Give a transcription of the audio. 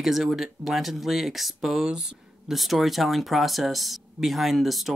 Because it would blatantly expose the storytelling process behind the story.